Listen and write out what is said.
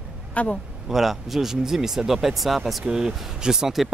Ah bon? Voilà, je me disais, mais ça doit pas être ça, parce que je sentais pas.